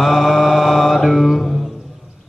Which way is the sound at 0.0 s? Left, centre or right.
Centre.